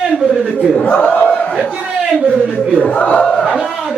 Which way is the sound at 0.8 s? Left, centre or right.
Left.